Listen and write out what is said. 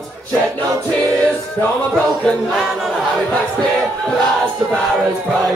Shed no tears. Now I'm a broken man on a Halifax pier, the last of Barrett's pride.